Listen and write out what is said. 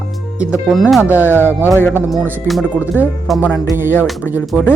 இந்த பொண்ணு அந்த முதலாளி கிட்ட அந்த 3 சிப்பி மட்டும் கொடுத்துட்டு ரொம்ப நன்றிங்க ஐயா அப்படின்னு சொல்லி போட்டு.